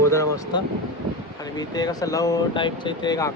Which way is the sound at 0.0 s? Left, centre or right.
Centre.